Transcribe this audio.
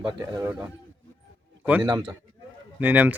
कोण? निनामचा. निनामचा.